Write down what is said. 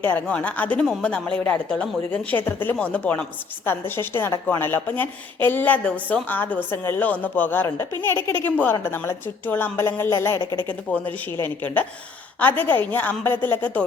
ഇറങ്ങുവാണ്. അതിനു മുമ്പ് നമ്മളിവിടെ അടുത്തുള്ള മുരുകൻ ക്ഷേത്രത്തിലും ഒന്ന് പോകണം. സ്കന്ദഷഷ്ഠി നടക്കുവാണല്ലോ. അപ്പം ഞാൻ എല്ലാ ദിവസവും ആ ദിവസങ്ങളിലും ഒന്ന് പോകാറുണ്ട്. പിന്നെ ഇടയ്ക്കിടയ്ക്കും പോകാറുണ്ട്. നമ്മളെ ചുറ്റുമുള്ള അമ്പലങ്ങളിലെല്ലാം ഇടയ്ക്കിടയ്ക്കൊന്ന് പോകുന്നൊരു ശീലം എനിക്കുണ്ട്. അത് കഴിഞ്ഞ് അമ്പലത്തിലൊക്കെ.